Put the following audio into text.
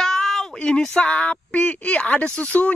Ini sapi. Ih, ada susunya.